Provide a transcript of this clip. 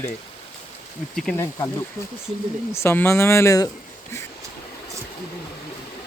Chicken కళ్ళు. సంబంధమే లేదు.